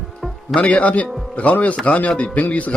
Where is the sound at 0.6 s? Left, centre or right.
Left.